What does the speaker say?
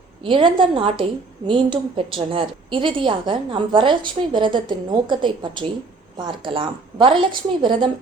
இழந்த நாட்டை மீண்டும் பெற்றனர். இறுதியாக நாம் வரலட்சுமி விரதத்தின் நோக்கத்தை பற்றி பார்க்கலாம். வரலட்சுமி விரதம்.